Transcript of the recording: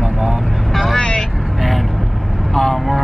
My mom. Hi. And we're